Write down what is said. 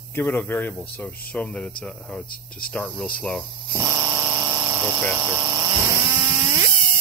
Give it a variable, so show them that it's how it's to start real slow, go faster.